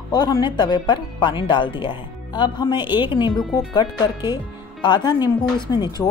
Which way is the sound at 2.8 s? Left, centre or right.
Centre.